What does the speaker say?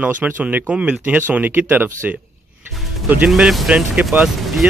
Announcement सुनने को मिलती है सोनी की तरफ से। तो जिन मेरे फ्रेंड्स के पास